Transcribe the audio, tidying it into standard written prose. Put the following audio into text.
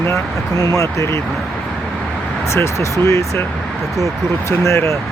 А кому мати рідна. Це стосується такого корупціонера.